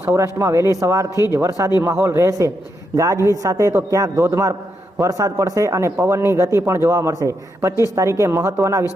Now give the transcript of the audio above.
સૌરાષ્ટ્રમાં વહેલી સવારથી જ વરસાદી માહોલ રહેશે. ગાજવીજ સાથે તો ક્યાંક ધોધમાર વરસાદ પડશે અને પવનની ગતિ પણ જોવા મળશે. 25 તારીખે મહત્વના.